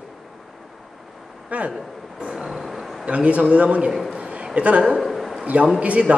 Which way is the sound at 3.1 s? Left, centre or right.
Right.